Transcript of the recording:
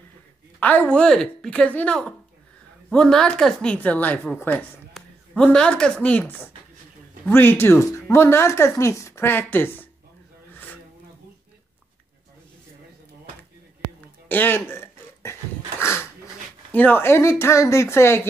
I would, because, you know, Monarcas needs a life request. Monarcas needs redos. Monarcas needs practice. And, you know, anytime they play